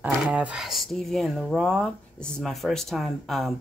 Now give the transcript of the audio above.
I have stevia in the raw. This is my first time.